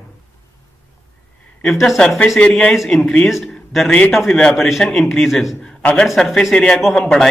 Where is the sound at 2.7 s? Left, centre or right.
Centre.